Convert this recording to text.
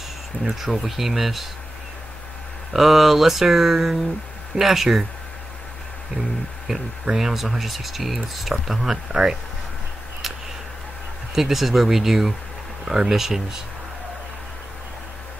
Neutral Behemoth. Lesser Gnasher. Rams 160. Let's start the hunt. Alright. I think this is where we do our missions.